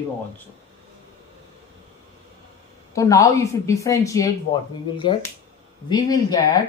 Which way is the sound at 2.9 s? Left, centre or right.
Centre.